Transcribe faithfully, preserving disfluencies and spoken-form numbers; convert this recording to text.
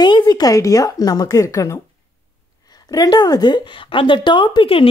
Basic idea நமக்கு இருக்கணும். ரெண்டாவது, அந்த டாப்பிக்கை.